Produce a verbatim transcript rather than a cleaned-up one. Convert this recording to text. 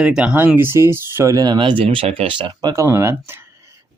Hangisi söylenemez denilmiş arkadaşlar. Bakalım hemen.